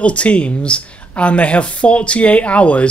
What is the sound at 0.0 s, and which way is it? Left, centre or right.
Speech, left.